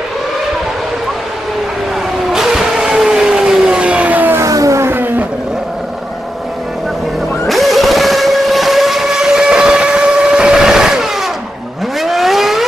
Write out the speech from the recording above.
(no speech)